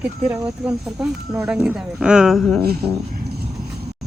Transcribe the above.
ಕಿತ್ತಿರೋ ಹೊತ್ತಿಗೆ ಒಂದು ಸ್ವಲ್ಪ ನೋಡಂಗಿದ್ದಾವೆ. ಹಾಂ ಹಾಂ ಹಾಂ.